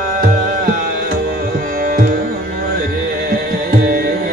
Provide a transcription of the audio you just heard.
(no speech)